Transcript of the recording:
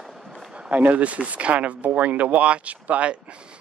I know this is kind of boring to watch, but